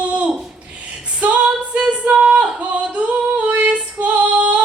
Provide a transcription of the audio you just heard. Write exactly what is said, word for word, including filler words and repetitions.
Сонце заходу і сходу.